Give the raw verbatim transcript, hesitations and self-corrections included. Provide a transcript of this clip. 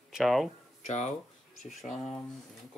Čau. Čau. Přišla nám